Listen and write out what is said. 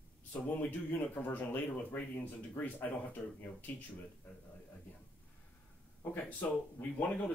So when we do unit conversion later with radians and degrees, I don't have to teach you it again. Okay, so we want to go to